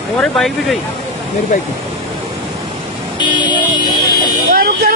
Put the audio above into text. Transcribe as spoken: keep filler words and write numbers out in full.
और बाइक भी गई, मेरी बाइक।